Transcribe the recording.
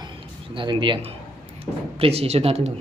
Isod natin diyan. Prince, isod natin doon.